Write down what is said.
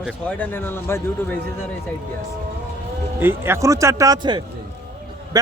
ছয়টা নেনালাম ভাই, দুটো বেঁচে স্যার, এই সাইড দিয়ে আছে। এই এখনো চারটা আছে।